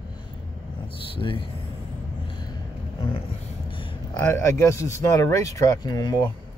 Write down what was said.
Let's see. I guess it's not a racetrack no more.